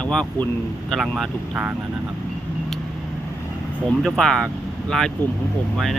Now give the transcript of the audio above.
ว่าคุณกำลังมาถูกทางแล้วนะครับ ผมจะฝากไลน์กลุ่มของผมไว้นะ